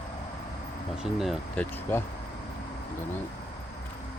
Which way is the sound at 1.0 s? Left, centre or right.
Centre.